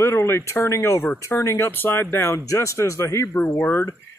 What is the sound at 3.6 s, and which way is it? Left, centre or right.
Speech, left.